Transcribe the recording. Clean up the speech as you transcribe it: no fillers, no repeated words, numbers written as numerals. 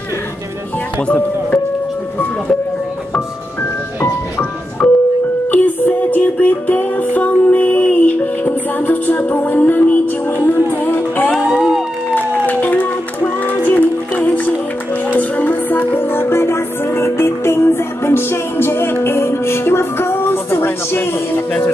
После. You said you'd be there for me in times of trouble when I need you, when I'm down. And likewise, you need friendship. It's from my side, but I see the things have been changing. You have goals to achieve.